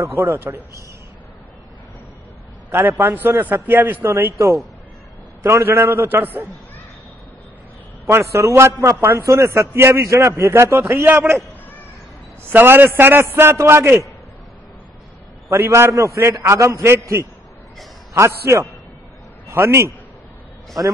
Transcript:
ઘોડો ચડ્યો. કાલે 527 નો નહીં તો 3 જણાનો તો ચડશે, પણ શરૂઆતમાં 527 જણા ભેગા તો થઈ ગયા આપણે. સવારે 7:30 વાગે પરિવારનો ફ્લેટ, આગમ ફ્લેટથી હાસ્ય, હની અને